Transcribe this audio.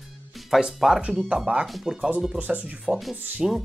Faz parte do tabaco por causa do processo de fotossíntese.